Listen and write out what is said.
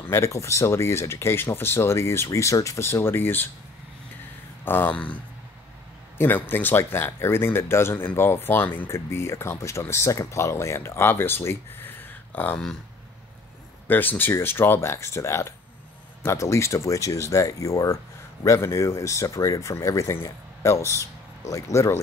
Medical facilities, educational facilities, research facilities, things like that. Everything that doesn't involve farming could be accomplished on the second plot of land. Obviously, there's some serious drawbacks to that, not the least of which is that your revenue is separated from everything else, like literally.